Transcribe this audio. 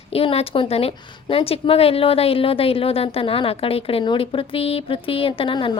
ಇವ್ನು ನಾಚ್ಕೊತಾನೆ. ನನ್ನ ಚಿಕ್ಕ ಮಗ ಎಲ್ಲೋದ ಎಲ್ಲೋದ ಎಲ್ಲೋದ ಅಂತ ನಾನು ಆ ಕಡೆ ಈ ಕಡೆ ನೋಡಿ ಪೃಥ್ವಿ ಪೃಥ್ವಿ ಅಂತ ನಾನು ನನ್ನ.